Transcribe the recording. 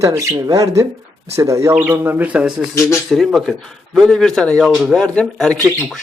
Tanesini verdim. Mesela yavrularından bir tanesini size göstereyim. Bakın. Böyle bir tane yavru verdim. Erkek bu kuş.